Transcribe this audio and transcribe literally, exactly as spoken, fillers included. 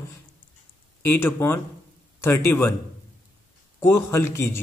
eight upon thirty one को हल कीजिए।